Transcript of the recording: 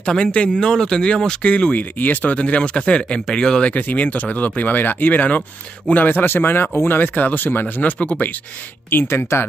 Directamente no lo tendríamos que diluir, y esto lo tendríamos que hacer en periodo de crecimiento, sobre todo primavera y verano, una vez a la semana o una vez cada 2 semanas. No os preocupéis. Intentar